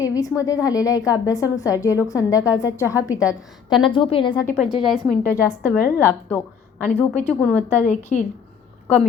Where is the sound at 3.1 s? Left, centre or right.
Centre.